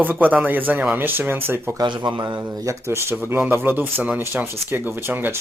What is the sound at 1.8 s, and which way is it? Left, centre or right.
Speech, right.